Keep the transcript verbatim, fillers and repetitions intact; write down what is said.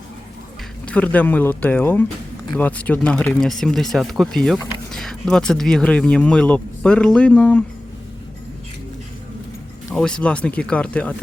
Тверде мило Тео двадцять одна гривня сімдесят копійок, двадцять дві гривні мило Перлина. А ось власники карти А Т.